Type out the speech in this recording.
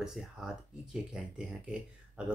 से हाथ पीछे खींचते हैं कि अगर।